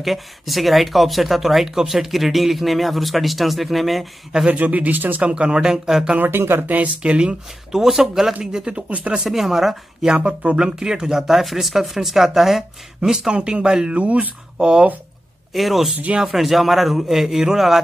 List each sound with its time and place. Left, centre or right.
0.0 s speech: centre
4.5 s speech: right
5.2 s speech: right
6.2 s speech: right
6.6 s speech: right
7.0 s speech: right
7.7 s speech: centre
8.6 s speech: right
9.2 s speech: centre
10.0 s speech: right
10.6 s speech: centre
13.9 s speech: right
14.6 s speech: right
15.5 s speech: centre